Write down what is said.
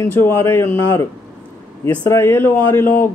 వారై ఉన్నారు. ఇశ్రాయేలు వారిలో.